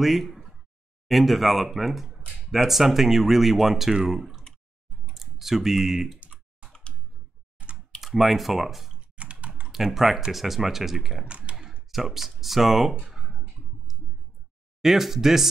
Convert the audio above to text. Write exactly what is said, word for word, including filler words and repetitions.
In development, that's something you really want to, to be mindful of and practice as much as you can. So, so if this